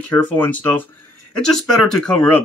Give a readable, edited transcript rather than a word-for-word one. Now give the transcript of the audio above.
Careful and stuff. It's just better to cover up.